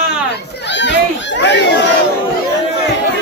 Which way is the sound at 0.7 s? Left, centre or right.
Left.